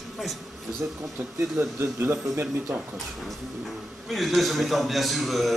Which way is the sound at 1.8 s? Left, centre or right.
Right.